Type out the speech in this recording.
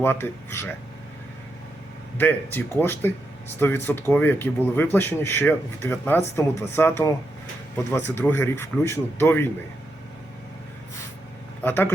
Вже. Де ті кошти 100%, які були виплачені ще в 19-му, 20-му, по 22 рік включно до війни? А також